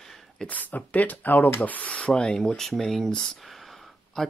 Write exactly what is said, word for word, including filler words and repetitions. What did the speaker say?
It's a bit out of the frame, which means I